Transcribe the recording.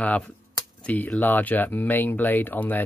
Have the larger main blade on there.